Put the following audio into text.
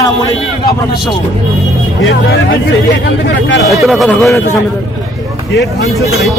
বলে আমরা বিশ্বাস করি। গেট ভাঙছে।